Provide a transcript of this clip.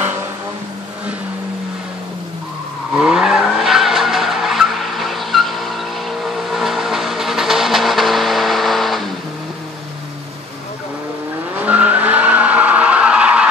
(no speech)